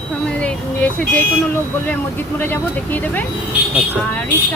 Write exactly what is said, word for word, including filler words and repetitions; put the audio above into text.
এসে যে কোনো লোক বলবে মসজিদ মোড়ে যাবো, দেখিয়ে দেবে। আচ্ছা। আর রিক্সা।